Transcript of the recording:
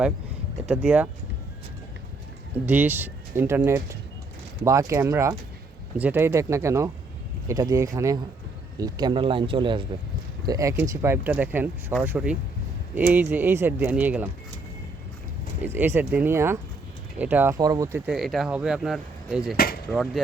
Pipe. এটা দিয়া dish, internet বা ক্যামেরা যেটাই দেখ না কেন, এটা দিয়ে এখানে ক্যামেরার লাইন চলে আসবে। তো 1 ইঞ্চি পাইপটা দেখেন সরাসরি এই যে এই সাইড দিয়ে নিয়ে গেলাম, এই সাইড দিয়ে নিয়ে এটা পরবর্তীতে এটা হবে আপনার এই যে রড দিয়ে।